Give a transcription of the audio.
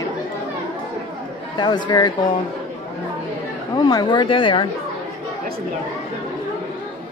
That was very cool. Oh my word, there they are.